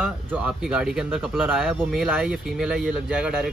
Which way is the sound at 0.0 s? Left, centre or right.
Centre.